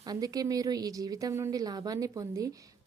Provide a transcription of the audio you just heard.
అందుకే మీరు ఈ జీవితం నుండి లాభాన్ని పొంది.